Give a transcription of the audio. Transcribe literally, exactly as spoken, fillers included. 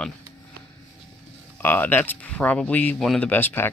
Uh, that's probably one of the best packs.